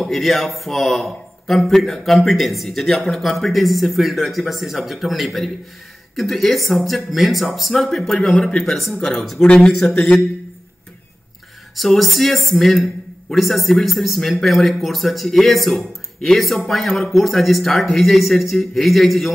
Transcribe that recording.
Area of competency. ଯଦି ଆପଣ କମ୍ପିଟେନ୍ସି ସେ ଫିଲ୍ଡରେ ଅଛି ବା ସେ ସବଜେକ୍ଟ ଆପଣ ନେଇପାରିବେ। କିନ୍ତୁ ଏ subject mens optional paper ବି ଆମର ପ୍ରିପାରେସନ କରାହଉଛି। Good evening, Satyajit. So OCS main, Odisha Civil Service main ପାଇଁ ଆମର ଏକ କୋର୍ସ ଅଛି। ଏଏସ୍ଓ ପାଇଁ ଆମର କୋର୍ସ ଆଜି ଷ୍ଟାର୍ଟ ହେଇଯାଇଛି।